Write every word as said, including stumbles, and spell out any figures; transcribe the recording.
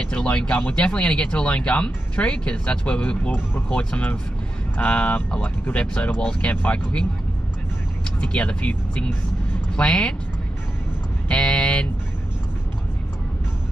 To the Lone Gum. We're definitely going to get to the Lone Gum tree because that's where we will record some of um, like a good episode of Walls Campfire Cooking. I think he had a few things planned, and.